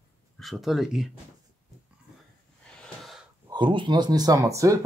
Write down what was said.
Расшатали, и хруст у нас не сама цель.